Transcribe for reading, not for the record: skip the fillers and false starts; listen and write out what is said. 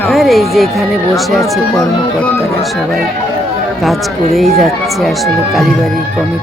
আর এই যে এখানে বসে আছে কর্মকর্তারা, সবাই কাজ করেই যাচ্ছে। আসলে কালীবাড়ির কমিটি।